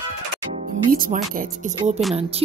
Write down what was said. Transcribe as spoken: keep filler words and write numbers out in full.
The meat market is open on Tuesday.